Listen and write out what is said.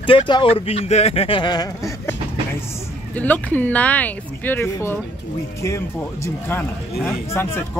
Teta or Binde. Nice. You look nice, beautiful. We came for Gymkhana, Sunset.